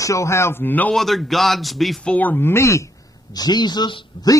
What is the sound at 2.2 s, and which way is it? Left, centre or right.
Speech, left.